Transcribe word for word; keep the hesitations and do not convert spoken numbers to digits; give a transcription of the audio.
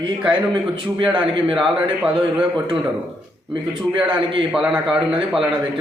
ఈ కాయిన్ మీకు చూపించడానికి మీరు ఆల్రెడీ పదో ఇరవై కొట్టి ఉంటారు. మీకు చూపించడానికి పలానా కార్డు ఉన్నది, పలానా వ్యక్తి.